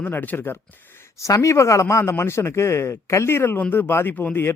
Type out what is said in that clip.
வந்து நடிச்சிருக்கார். சமீப காலமாக அந்த மனுஷனுக்கு கல்லீரல் வந்து பாதிப்பு வந்து.